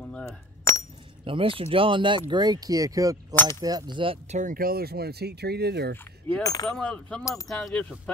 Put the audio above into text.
Now, Mr. John, that gray Keokuk like that, does that turn colors when it's heat treated, or? Yeah, some of it kind of gets a